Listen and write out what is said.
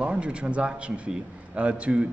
Larger transaction fee to